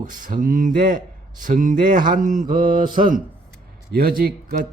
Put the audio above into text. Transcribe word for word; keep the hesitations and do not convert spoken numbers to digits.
성대 성대한 것은 여지껏.